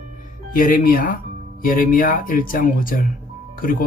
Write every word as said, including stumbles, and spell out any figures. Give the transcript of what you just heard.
예레미야, 예레미야 일 장 오 절, 그리고.